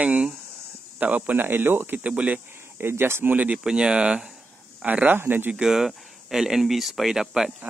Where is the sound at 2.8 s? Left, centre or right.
Right.